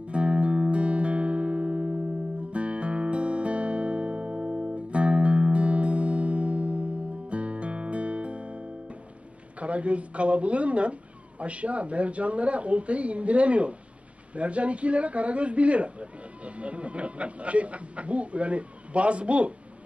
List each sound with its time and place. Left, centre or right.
0.0 s music: right
9.6 s a man's voice: right